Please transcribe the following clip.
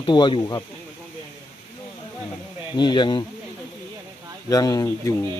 ตัวอยู่ครับ นี่ยังอยู่